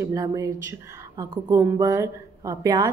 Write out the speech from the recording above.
शिमला मिर्च, कुकुम्बर, प्याज।